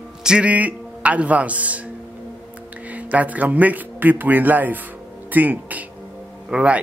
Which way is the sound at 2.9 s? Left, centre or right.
Centre.